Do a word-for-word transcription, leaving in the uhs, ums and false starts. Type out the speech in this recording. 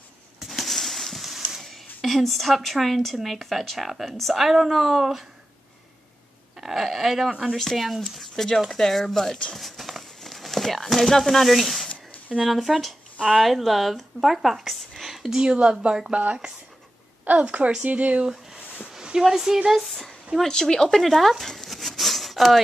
And stop trying to make fetch happen. So I don't know, I, I don't understand the joke there, but yeah, and there's nothing underneath. And then on the front, I love BarkBox. Do you love BarkBox? Of course you do. You wanna see this? You want, should we open it up? Oh.